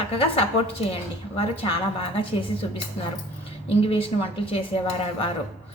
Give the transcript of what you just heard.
చక్కగా సపోర్ట్ చేయండి. వారు చాలా బాగా చేసి చూపిస్తున్నారు. ఇంగు వేసిన వంటలు చేసేవారు వారు.